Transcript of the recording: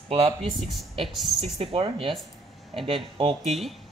Floppy 6x64, yes. And then OK.